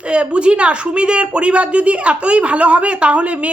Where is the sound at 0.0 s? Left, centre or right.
Right.